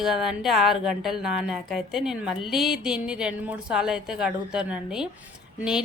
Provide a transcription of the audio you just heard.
కదండి, 6 గంటలు నానాకైతే నేను మళ్ళీ దీన్ని 2-3 సార్లు అయితే కడుగుతానండి. నీళ్ళు.